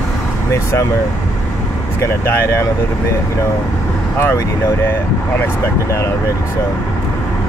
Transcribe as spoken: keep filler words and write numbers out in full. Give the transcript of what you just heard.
Midsummer, it's gonna die down a little bit, you know. I already know that. I'm expecting that already, so.